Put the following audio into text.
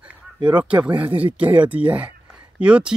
이렇게 보여드릴게요. 뒤에. 요 뒤.